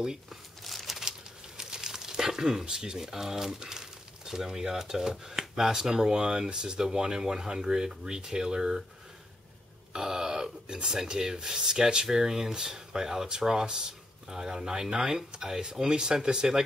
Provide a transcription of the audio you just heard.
Elite. Excuse me. So then we got mask number 1. This is the 1 in 100 retailer incentive sketch variant by Alex Ross. I got a 9.9. I only sent this in, like.